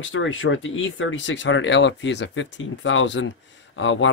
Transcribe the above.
Long story short, the E3600 LFP is a 15,000 watt.